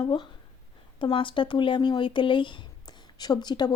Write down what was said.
তো মাছটা তুলে আমি ওই তেলেই সবজিটা।